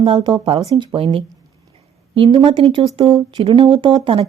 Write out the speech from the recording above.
ఆనందాలతో పరవశించిపోయింది. ఇందుమతిని చూస్తూ చిరునవ్వుతో తన